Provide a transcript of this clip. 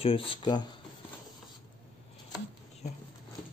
जो इसका।